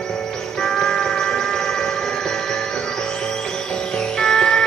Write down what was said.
(no speech)